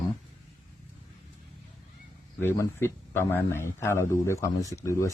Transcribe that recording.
หรือมันฟิตประมาณไหน ถ้าเราดูด้วยความรู้สึกหรือด้วย